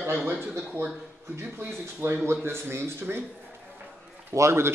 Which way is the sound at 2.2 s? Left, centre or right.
Right.